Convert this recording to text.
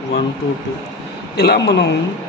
1 2 2. ఇలా మనం.